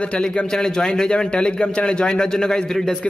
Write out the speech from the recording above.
Telegram চ্যানেলে join হয়ে যাবেন। টেলিগ্রাম চ্যানেলে জয়েন হওয়ার জন্য গাইস ভিডিও।